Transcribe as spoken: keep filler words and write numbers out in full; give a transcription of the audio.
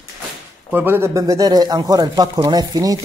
Come potete ben vedere ancora il pacco non è finito.